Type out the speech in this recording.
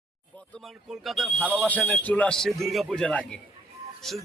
বর্তমান কলকাতার ভালোবাসা নিয়ে চলে আসছে দুর্গাপূজার আগে। শুধু।